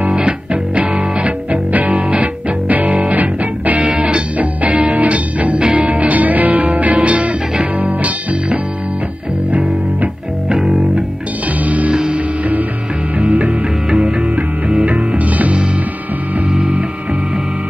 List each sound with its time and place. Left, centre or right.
0.7 s music: right
2.0 s music: right
10.5 s music: centre
11.6 s music: right
11.9 s music: centre
13.2 s music: right
13.8 s music: centre
14.3 s music: right
16.4 s music: centre